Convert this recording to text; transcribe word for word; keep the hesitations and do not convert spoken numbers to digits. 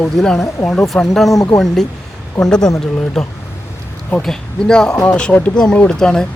സൗദിയിലാണ്. Owner ഫ്രണ്ടാണ് നമുക്ക് വണ്ടി കൊണ്ടു തന്നിട്ടുള്ളത് കേട്ടോ. ഓക്കെ, ഇതിന്റെ ഷോർട്ട് ടിപ്പ് നമ്മൾ കൊടുത്താണ്.